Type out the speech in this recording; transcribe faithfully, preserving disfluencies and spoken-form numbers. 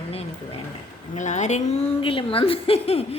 എനിക്ക് വേണ്ട. നിങ്ങൾ ആരെങ്കിലും വന്ന്.